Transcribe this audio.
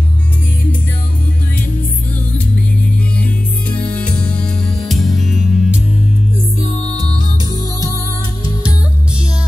Tìm đâu tuyến xương mẹ già. Gió cuốn nước.